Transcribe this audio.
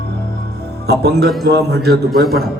अपंगत्व म्हणजे दुबळेपणा.